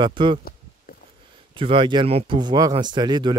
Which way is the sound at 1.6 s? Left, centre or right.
Right.